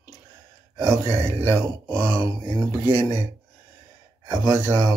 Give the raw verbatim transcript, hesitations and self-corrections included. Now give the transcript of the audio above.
Okay, look, um, in the beginning, I put some.